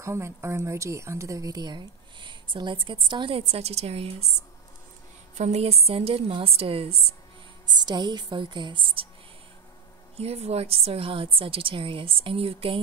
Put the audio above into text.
Comment or emoji under the video. So let's get started, Sagittarius. From the Ascended Masters, stay focused. You have worked so hard, Sagittarius, and you've gained